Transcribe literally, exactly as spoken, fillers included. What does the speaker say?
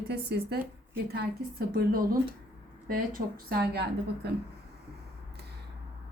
Siz de yeter ki sabırlı olun ve çok güzel geldi bakın.